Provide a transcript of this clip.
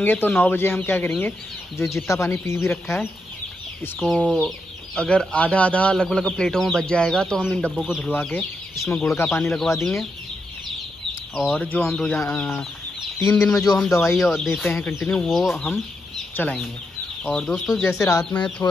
तो 9 बजे हम क्या करेंगे, जो जितना पानी पी भी रखा है इसको अगर आधा आधा लगभग लगभग प्लेटों में बच जाएगा तो हम इन डब्बों को धुलवा के इसमें गुड़ का पानी लगवा देंगे। और जो हम रोज़ाना 3 दिन में जो हम दवाई देते हैं कंटिन्यू वो हम चलाएंगे। और दोस्तों जैसे रात में थोड़ा।